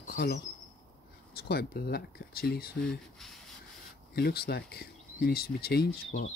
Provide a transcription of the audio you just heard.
Color, it's quite black actually, so it looks like it needs to be changed, but.